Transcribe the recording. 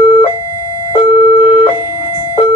(no speech)